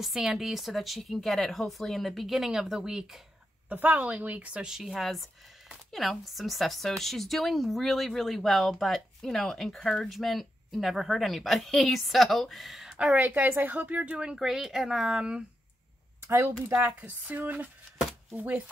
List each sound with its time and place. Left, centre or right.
0.2 s speech: centre
3.6 s speech: right
4.6 s speech: centre
12.9 s a woman's voice: right
13.2 s speech: right
14.1 s speech: centre
16.3 s speech: right
16.7 s speech: right